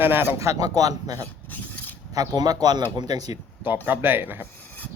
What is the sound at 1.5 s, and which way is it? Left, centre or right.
Mechanisms, left.